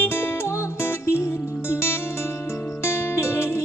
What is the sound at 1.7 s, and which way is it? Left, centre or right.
Music, left.